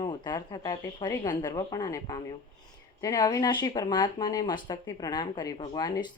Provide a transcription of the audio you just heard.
ઉદ્ધાર થતાં તે ફરી ગંધર્વપણાને પામ્યો. તેણે અવિનાશી પરમાત્માને મસ્તકથી પ્રણામ કરી ભગવાનની.